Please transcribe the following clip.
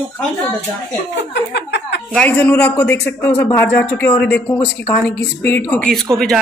Guys अनुराग को देख सकते हो, सब बाहर जा चुके हैं और ये देखो इसकी खाने की स्पीड, क्योंकि इसको भी।